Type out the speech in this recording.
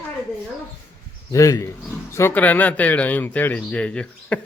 જઈ લે, છોકરા ના તેડા એમ તેડીને જાય છે.